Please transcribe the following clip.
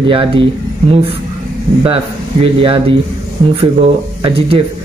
လျားသည် move verb ရွေ့လျားသည် movable adjective.